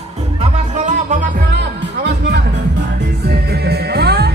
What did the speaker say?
Awas kolam, awas kolam, awas kolam.